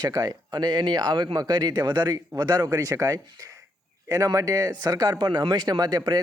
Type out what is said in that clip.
શકાય અને એની આવકમાં કઈ રીતે વધારો કરી શકાય, એના માટે સરકાર પણ હંમેશા માટે પ્રયત્ન.